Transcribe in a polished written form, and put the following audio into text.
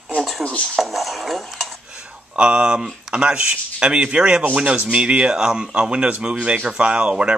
Into another one. I'm not. I mean, if you already have a Windows Media, a Windows Movie Maker file or whatever.